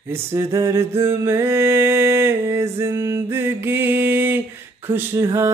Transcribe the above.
इस दर्द में जिंदगी खुशहाल।